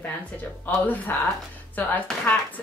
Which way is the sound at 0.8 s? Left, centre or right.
Left.